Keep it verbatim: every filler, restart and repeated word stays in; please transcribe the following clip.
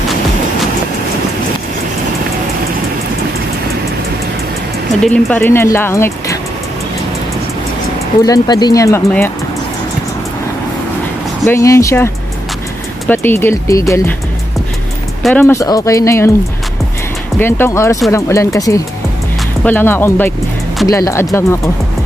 Madilim pa rin ang langit. Ulan pa din yan mamaya. Ganyan siya. Patigil-tigil. Pero mas okay na yun. Gantong oras walang ulan kasi wala nga akong bike. Maglalakad lang ako.